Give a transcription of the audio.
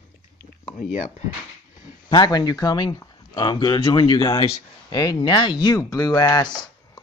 Yep. Pac-Man, you coming? I'm gonna join you guys. Hey, not you, blue ass.